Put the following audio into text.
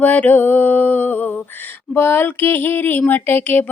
Bhalki ಹಿರಿಮಠಕ್ಕೆ.